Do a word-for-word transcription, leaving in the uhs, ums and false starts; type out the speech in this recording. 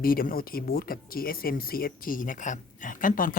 B W O T Boost กับ G S M C F G นะครับอ่ะขั้นตอน